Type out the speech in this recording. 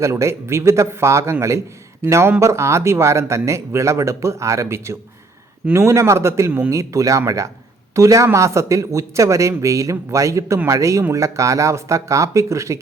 കളുടെ വിവിധ ഭാഗങ്ങളിൽ നവംബർ ആദ്യവാരം തന്നെ വിളവെടുപ്പ് ആരംഭിച്ചു. ന്യൂനമർദ്ദത്തിൽ മുങ്ങി തുലാമഴ. തുലാമാസത്തിൽ ഉച്ചവരെയും വെയിലും വൈകിട്ട് മഴയുമുള്ള കാലാവസ്ഥ കാപ്പി കൃഷിക്ക്.